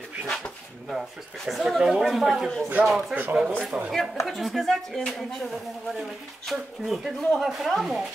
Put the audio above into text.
Да, щось таке. Золото прибавили. Да, оце Я хочу сказати, якщо ви не говорили, що підлога храму.